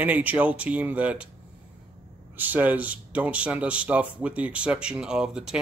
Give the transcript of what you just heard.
NHL team that says don't send us stuff, with the exception of the